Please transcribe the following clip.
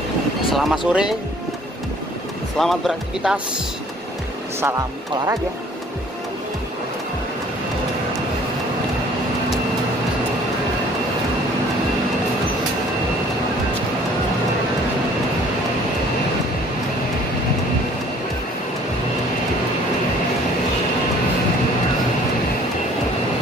Selamat sore, selamat beraktivitas, salam olahraga.